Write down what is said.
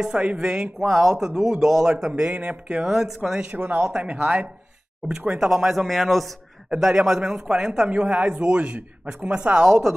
Isso aí vem com a alta do dólar também, né? Porque antes, quando a gente chegou na all-time high, o Bitcoin tava mais ou menos, daria mais ou menos 40 mil reais hoje. Mas com essa alta